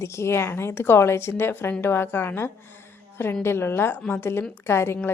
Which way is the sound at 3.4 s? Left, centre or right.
Left.